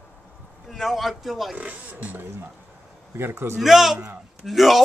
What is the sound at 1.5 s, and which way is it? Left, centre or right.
Speech, right.